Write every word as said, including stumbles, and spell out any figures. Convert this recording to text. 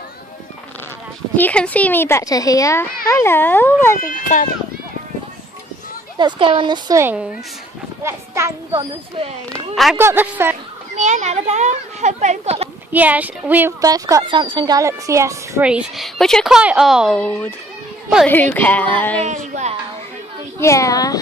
You can see me better here. Hello, everybody. Let's go on the swings. Let's stand on the swing. I've got the phone. Me and Annabelle have both got. Yeah, we've both got Samsung Galaxy S threes, which are quite old. But who cares? Really well. Yeah.